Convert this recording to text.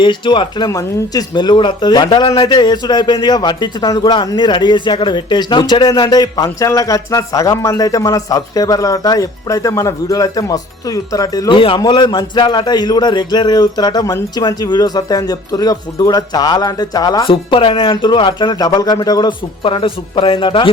Taste అట్లనే మంచి smell కూడా వస్తుంది. వంటలన్నీ అయితే వేసుడు అయిపోయింది. ఇక వడ్డించడానికి కూడా అన్ని రెడీ చేసి అక్కడ పెట్టేసిన. ముచ్చట ఏంటంటే ఈ ఫంక్షన్ లకు వచ్చిన సగం మంది అయితే మన సబ్స్క్రైబర్లు అట. ఎప్పుడైతే మన వీడియోలు అయితే మస్తు చూస్తారట వీళ్ళు. ఈ అమ్మోళ్ళ మంచిర్యాల అట, వీళ్ళు కూడా రెగ్యులర్ గా చూస్తారట. మంచి మంచి వీడియోస్ వస్తాయని చెప్తున్నారు. ఇక ఫుడ్ కూడా చాలా అంటే చాలా సూపర్ అయినాయి అంటారు. అట్లనే డబల్ కా మీఠా కూడా సూపర్ అంటే సూపర్ అయిందట.